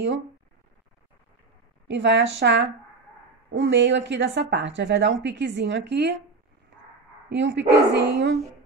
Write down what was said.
E vai achar o meio aqui dessa parte. Aí vai dar um piquezinho aqui e um piquezinho.